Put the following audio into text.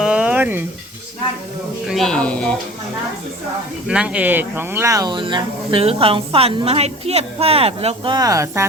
น นี่ นางเอกของเรานะซื้อของฝันมาให้เพียบภาพแล้วก็ซา